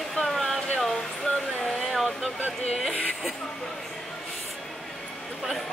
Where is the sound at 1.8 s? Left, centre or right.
Centre.